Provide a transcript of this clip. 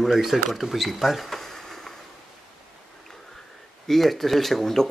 La vista del cuarto principal. Y este es el segundo.